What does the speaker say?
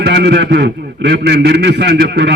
దాన్ని రేపు నేను నిర్మిస్తా అని చెప్పి కూడా.